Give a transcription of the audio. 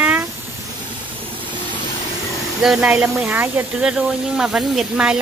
Giờ này là 12 giờ trưa rồi nhưng mà vẫn miệt mài.